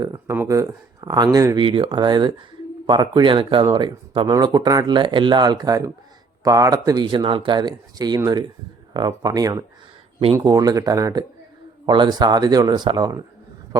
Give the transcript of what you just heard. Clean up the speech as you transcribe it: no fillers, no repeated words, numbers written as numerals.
നമുക്ക് അങ്ങനെ ഒരു വീഡിയോ, അതായത് പറക്കുഴി അനക്കുക എന്ന് പറയും. അപ്പം നമ്മുടെ കുട്ടനാട്ടിലെ എല്ലാ ആൾക്കാരും പാടത്ത് വീശുന്ന ആൾക്കാർ ചെയ്യുന്നൊരു പണിയാണ്. മീൻ കൂടുതൽ കിട്ടാനായിട്ട് ഉള്ളൊരു സാധ്യതയുള്ളൊരു സ്ഥലമാണ്. അപ്പോൾ.